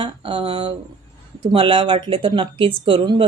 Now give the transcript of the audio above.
तुम्हाला वाटले तर नक्कीच करून बघा.